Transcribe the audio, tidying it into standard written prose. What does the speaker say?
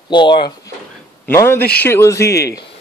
Like, none of this shit was here.